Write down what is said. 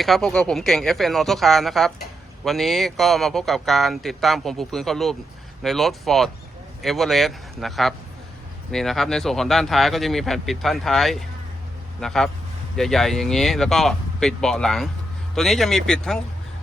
ครับพบกับผมเก่ง FN Auto Car นะครับ วันนี้ก็มาพบกับการติดตั้งพรมปูพื้นเข้ารูปในรถ Ford Everest นะครับ นี่นะครับ ในส่วนของด้านท้ายก็จะมีแผ่นปิดท่านท้าย นะครับ ใหญ่ ๆ อย่างนี้แล้วก็ปิดเบาะหลัง ตัวนี้จะมีปิดทั้ง